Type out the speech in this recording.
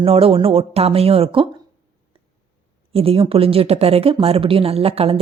ஒன்றோட ஒன்று ஒட்டாமையும் இருக்கும். இதையும் புழிஞ்சு விட்ட பிறகு மறுபடியும் நல்லா கலந்து.